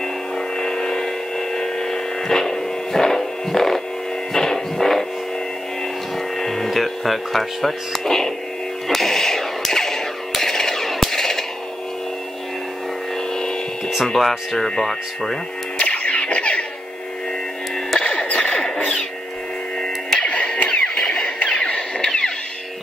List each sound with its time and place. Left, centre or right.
0.6 s a sound: centre
4.3 s music: centre
6.1 s a sound: centre
14.0 s speech: centre
15.8 s music: left
18.0 s music: left
19.8 s music: left
21.0 s music: centre
21.4 s music: left